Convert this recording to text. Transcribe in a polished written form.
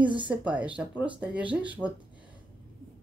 Не засыпаешь, а просто лежишь вот.